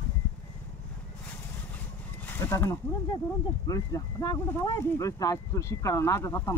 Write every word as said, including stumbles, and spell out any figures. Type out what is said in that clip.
এটা কেন? ধরুন যে ধরুন যে। লড়িস না। না, আগুনটা জ্বালাই দি। লড়িস না, আজ তোর শিক্ষা না দে।